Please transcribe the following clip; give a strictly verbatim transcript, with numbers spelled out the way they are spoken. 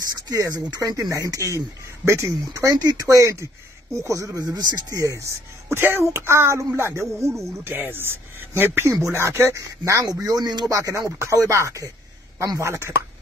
sixty years ngo twenty nineteen, bethi ngo twenty twenty Ukhozi lube sixty years. Uthe uqala umlando uhululu uDez ngephimbo lakhe nangobuyoninco bakhe nangobuqhawe bakhe, bamvala thaqa.